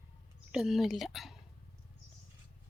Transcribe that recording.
ഇവിടെ ഒന്നുമില്ല.